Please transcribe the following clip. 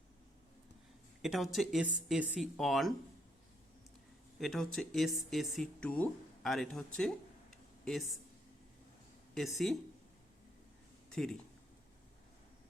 এটা হচ্ছে SAC 1, এটা হচ্ছে SAC 2, আর এটা হচ্ছে SAC 3।